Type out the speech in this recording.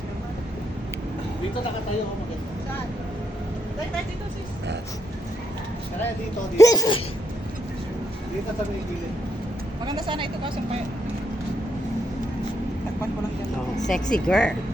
Dito nakatayo ako maganda. Saan? Tayo tayo dito, sis. Kaya dito, dito. Dito sa may gilid. Maganda sana ito kaso pa. Takpan ko lang dyan. Oh, sexy girl.